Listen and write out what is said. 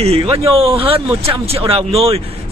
Chỉ có nhô hơn 100 triệu đồng thôi.